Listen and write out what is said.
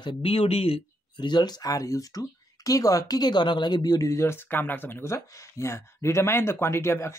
BOD results are used to के के गर्नको लागि बिओडी रिजल्ट्स काम लाग्छ भनेको छ यहाँ। Determine the quantity of.